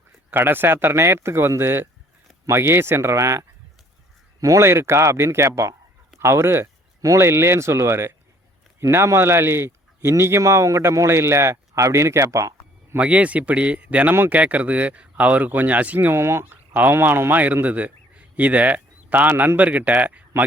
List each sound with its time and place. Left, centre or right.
0.3 s speech: right
13.0 s speech: centre